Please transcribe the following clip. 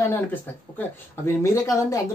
అనిపిస్తాయి. ఓకే, అవి మీరే కాదండి, అందరూ.